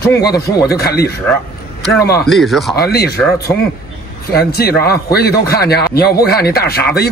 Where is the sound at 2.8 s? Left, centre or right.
Left.